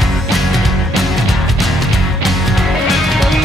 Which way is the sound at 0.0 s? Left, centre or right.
Centre.